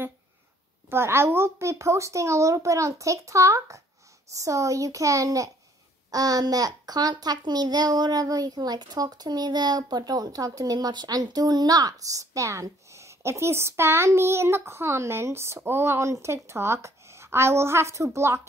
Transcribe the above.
But I will be posting a little bit on TikTok, so you can contact me there or whatever. You can like talk to me there, but don't talk to me much, and do not spam. If you spam me in the comments or on TikTok, I will have to block.